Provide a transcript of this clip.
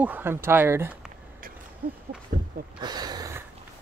I'm tired.